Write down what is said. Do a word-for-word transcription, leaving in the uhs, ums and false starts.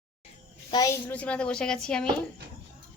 তাই লুচি বানাতে বসে গেছি আমি।